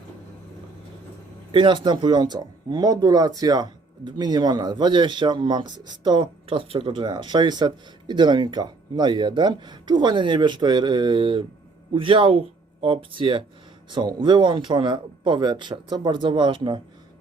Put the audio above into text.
I następująco modulacja minimalna 20, max 100, czas przekroczenia 600 i dynamika na 1. Czuwanie nie bierze tutaj udziału, opcje są wyłączone, powietrze, co bardzo ważne.